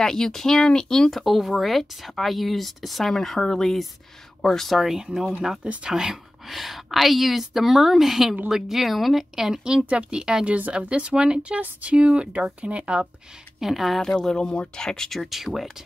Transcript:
That you can ink over it. I used Simon Hurley's, or sorry, no, not this time. I used the Mermaid Lagoon and inked up the edges of this one just to darken it up and add a little more texture to it.